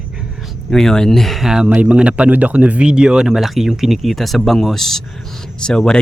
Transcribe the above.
Ngayon, may mga napanood ako na video na malaki yung kinikita sa bangos. So what I